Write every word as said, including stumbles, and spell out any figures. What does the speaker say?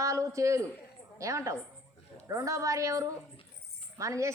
పొలాలు, చేలు. ఏమంటావు? రెండో భార్య ఎవరు? మనం చేసే.